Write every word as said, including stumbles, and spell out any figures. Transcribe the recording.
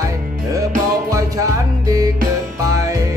เธอบอกว่าฉันดีเกินไป